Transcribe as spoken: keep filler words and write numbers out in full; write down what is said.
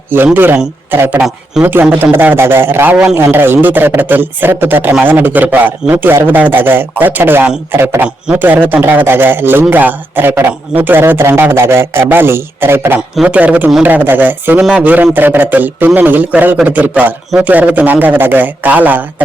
எந்திரன் திரைப்படம். நூத்தி ஐம்பத்தி ஒன்பதாவதாக ராவன் என்ற இந்தி திரைப்படத்தில் சிறப்பு தோற்றமாக நடித்திருப்பார். நூத்தி அறுபதாவதாக கோச்சடையான் திரைப்படம். நூத்தி அறுபத்தி ஒன்றாவதாக லிங்கா திரைப்படம். நூத்தி அறுபத்தி இரண்டாவதாக கபாலி திரைப்படம். நூத்தி அறுபத்தி மூன்றாவதாக சினிமா வீரன் திரைப்படத்தில் பின்னணியில் குரல் கொடுத்திருப்பார். நூத்தி அறுபத்தி நான்காவதாக காலா.